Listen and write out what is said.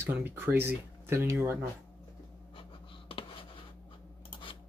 It's gonna be crazy, I'm telling you right now.